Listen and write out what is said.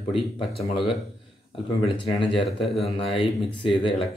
പൊടി, പച്ചമുളക്, അല്പം വെളിച്ചെണ്ണ ചേർത്ത് ഇത് നന്നായി മിക്സ് ചെയ്ത് ഇളക്കി.